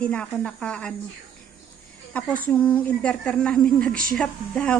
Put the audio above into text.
Hindi na ako naka ano. Tapos yung inverter namin nag-shutdown.